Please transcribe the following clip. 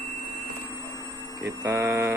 Kita